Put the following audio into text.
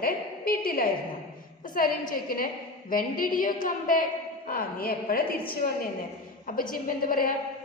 വീട്ടിലായിരുന്നു. അപ്പൊ സലീം ചോദിക്കണേ, "When did you come back?" ആ, നീ എപ്പോഴാ തിരിച്ചു വന്നേന്ന്. അപ്പൊ ജിം എന്താ പറയാ?